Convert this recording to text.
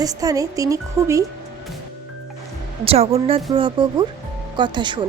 রাজস্থানে তিনি খুবই জগন্নাথ মহাপ্রভুর কথা শোনেন।